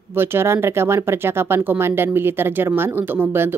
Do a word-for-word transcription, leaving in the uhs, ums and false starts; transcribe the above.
Bocoran rekaman percakapan komandan militer Jerman untuk membantu.